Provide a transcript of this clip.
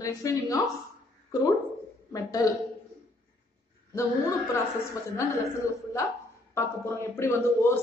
Refining of crude metal. இந்த மூணு process பற்றி தான் இந்த லெசனில் ஃபுல்லாக பார்க்க போகிறோம். எப்படி வந்து ஓர்.